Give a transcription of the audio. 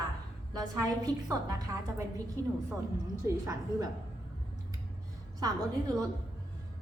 เราใช้พริกสดนะคะ จะเป็นพริกขี้หนูสด สีสันคือแบบ สามรสนี่คือรส